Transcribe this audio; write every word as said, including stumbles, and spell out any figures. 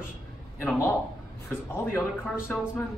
in a mall, because all the other car salesmen